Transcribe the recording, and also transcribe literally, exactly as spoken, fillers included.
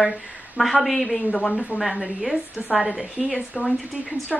My hubby, being the wonderful man that he is, decided that he is going to deconstruct.